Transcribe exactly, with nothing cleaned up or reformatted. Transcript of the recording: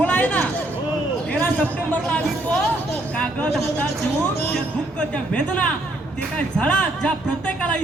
आहे ना, तेरा सप्टेंबरला आम्ही तो कागद हातात घेऊन त्या दुःख, त्या वेदना, ते काय झळा ज्या प्रत्येकाला.